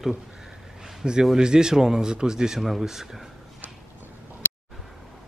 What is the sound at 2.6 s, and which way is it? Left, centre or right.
Speech, centre.